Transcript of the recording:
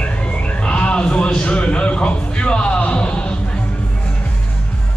Ah, so ist schön, ne? Kopf über.